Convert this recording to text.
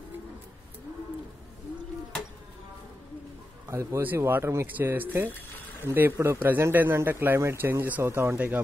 అది పోసి water mix చేస్తే, అంటే ఇప్పుడు ప్రజెంట్ ఏంటంటే క్లైమేట్ చేంజెస్ అవుతూ ఉంటాయి.